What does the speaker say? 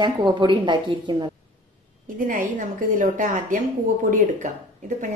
ഞാൻ കൂവപ്പൊടി ഉണ്ടാക്കിയിരിക്കുന്നത്. ഇതിനായി നമുക്ക് ഇതിലോട്ട് ആദ്യം കൂവപ്പൊടി എടുക്കാം. ഇതിപ്പോൾ